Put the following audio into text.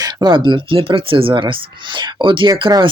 Ладно, не про це зараз. От якраз.